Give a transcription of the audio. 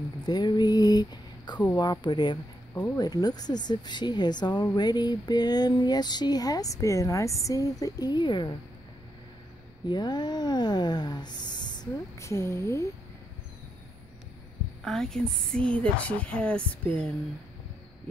Very cooperative. Oh, it looks as if she has already been. Yes, she has been. I see the ear. Yes. Okay. I can see that she has been.